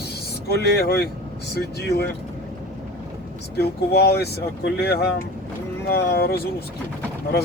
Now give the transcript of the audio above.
З колегою сиділи, спілкувались, а колега на розгрузці. На.